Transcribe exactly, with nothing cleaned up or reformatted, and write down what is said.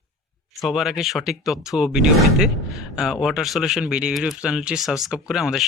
সবার আগে সঠিক তথ্য ও ভিডিও পেতে water solution video YouTube চ্যানেলটি সাবস্ক্রাইব করে আমাদের।